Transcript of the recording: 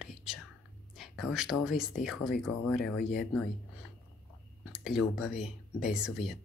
Priča. Kao što ovi stihovi govore o jednoj ljubavi bezuvjetnoj.